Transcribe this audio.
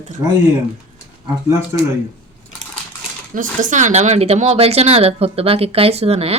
काय हे? असलं असतं काय? नुसतं सांडा मांडी त्या मोबाईलच्या नादात फक्त, बाकी काय सुद्धा नाही.